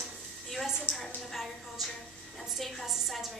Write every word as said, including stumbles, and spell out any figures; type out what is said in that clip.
the U S Department of Agriculture, and state pesticides